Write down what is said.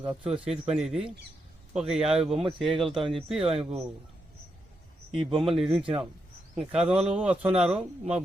అచ్చు చేతి పని ఇది. ఒక 50 బొమ్మ చేయగలుగుతామని చెప్పి ఆయనకు ఈ బొమ్మలు నిర్మించినాం. కథలు వస్తున్నారు మా.